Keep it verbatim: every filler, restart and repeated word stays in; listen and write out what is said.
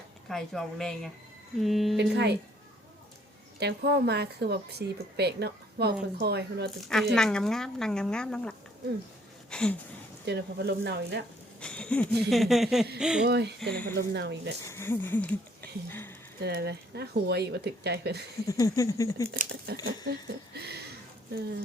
ไข่ชวงแดงไง เป็นไข่ จังพ่อมาคือแบบสีแปลกๆเนาะเว้าค่อยๆเพิ่นว่า อ่ะ ตื้อ นั่งงามๆนั่งงามๆน้องละ ๆอืมเจอพัดลมเน่าอีกแล้ว โอ้ยเจอพัดลมเน่าอีกแล้วเจออะไรนะหัวอีกว่าถึกใจเพิ่น เออ